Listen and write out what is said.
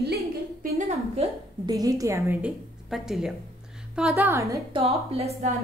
ഇല്ലെങ്കിൽ പിന്നെ നമുക്ക് ഡിലീറ്റ് ചെയ്യാൻ വേണ്ടി പറ്റില്ല. അപ്പം അതാണ് top less than.